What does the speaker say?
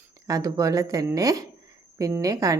അതുപോലെ തന്നെ പിന്നെ.